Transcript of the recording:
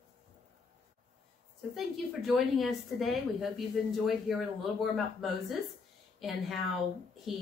So thank you for joining us today. We hope you've enjoyed hearing a little more about Moses and how he